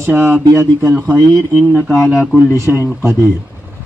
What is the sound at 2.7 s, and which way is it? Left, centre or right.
Speech, centre.